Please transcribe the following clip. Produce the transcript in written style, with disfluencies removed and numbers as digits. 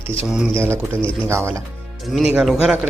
त्याच्यामुळे मी त्याला कुठं नेत नाही गावाला. तर मी निघालो घराकडे.